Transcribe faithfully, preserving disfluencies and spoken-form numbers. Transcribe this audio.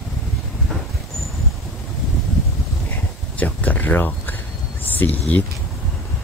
เจ้ากระรอก สี